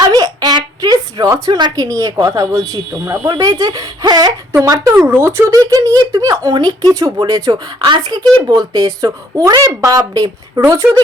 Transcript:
আমি অ্যাক্ট্রেস রচনাকে নিয়ে কথা বলছি। তোমরা বলবে যে হ্যাঁ, তোমার তো রচুদিকে নিয়ে তুমি অনেক কিছু বলেছো, আজকে কি বলতে এসছো? ওরে বাপরে, রচুদি।